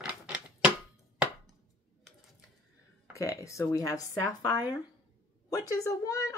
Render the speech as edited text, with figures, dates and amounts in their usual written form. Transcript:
Okay, so we have Sapphire, which is a 1.